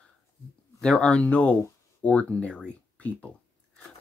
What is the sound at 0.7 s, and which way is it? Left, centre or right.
Speech, centre.